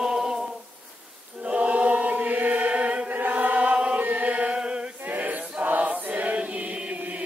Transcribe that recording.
Tobě pravdě ke spasení.